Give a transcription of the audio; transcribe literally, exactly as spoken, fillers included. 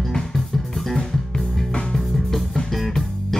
(no speech)